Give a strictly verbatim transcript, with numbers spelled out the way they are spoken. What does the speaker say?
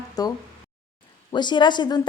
लागतो व शिरा शिजून.